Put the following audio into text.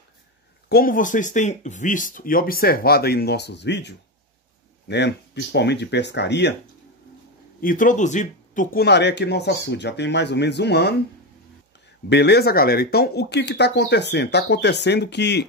Como vocês têm visto e observado aí nos nossos vídeos, né, principalmente de pescaria, introduzir tucunaré aqui no nosso açude. Já tem mais ou menos um ano. Beleza, galera? Então, o que que tá acontecendo? Tá acontecendo que